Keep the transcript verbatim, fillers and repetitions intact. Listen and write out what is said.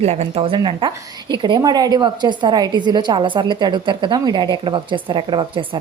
Eleven thousand అంట. ఇక్కడే మా డాడీ వర్క్ చేస్తారు ఐటీసీలో. చాలాసార్లు అయితే అడుగుతారు కదా, మీ డాడీ ఎక్కడ వర్క్ చేస్తారు, ఎక్కడ వర్క్ చేస్తారు.